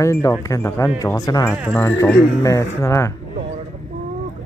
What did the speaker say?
Đọc khen đặc ăn chó xem nào, tụi nó chó mẹ xem nào.